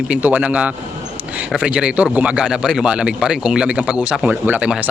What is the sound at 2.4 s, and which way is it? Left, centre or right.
A man's voice, centre.